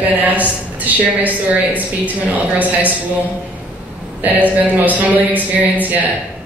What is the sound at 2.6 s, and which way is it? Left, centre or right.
Speech, right.